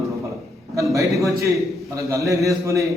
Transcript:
లోపల. కానీ బయటికి వచ్చి మన గల్లె ఎగరేసుకొని.